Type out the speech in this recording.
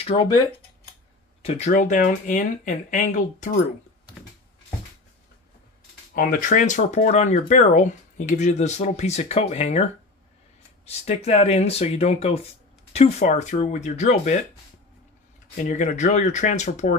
Drill bit to drill down in and angled through. On the transfer port on your barrel, he gives you this little piece of coat hanger. Stick that in so you don't go too far through with your drill bit. And you're going to drill your transfer port.